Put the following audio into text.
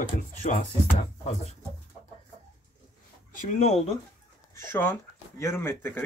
Bakın şu an sistem hazır. Şimdi ne oldu? Şu an yarım metrekare.